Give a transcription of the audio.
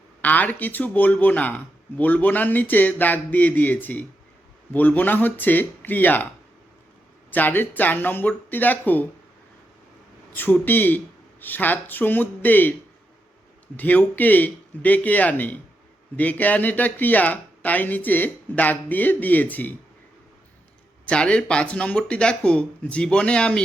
আর কিছু বলবো না, বলবো নার নিচে দাগ দিয়ে দিয়েছি, বলবো না হচ্ছে ক্রিয়া। 4-এর 4 নম্বরটি দেখো, ছুটি সাত সমুদ্রের ঢেউকে ডেকে আনে, ডেকে আনেটা ক্রিয়া, তাই নিচে দাগ দিয়ে দিয়েছি। 4-এর 5 নম্বরটি দেখো, জীবনে আমি।